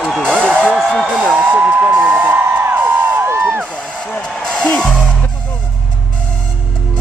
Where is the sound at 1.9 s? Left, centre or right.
Right.